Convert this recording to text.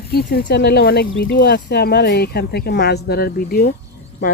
Kitchen চ্যানেলে অনেক video আছে আমার, এইখান থেকে মাছ ধরার ভিডিও।